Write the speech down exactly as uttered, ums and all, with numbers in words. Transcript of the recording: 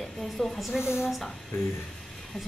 ベースを始めてみました。へえ。